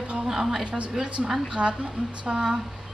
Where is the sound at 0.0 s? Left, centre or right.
Right.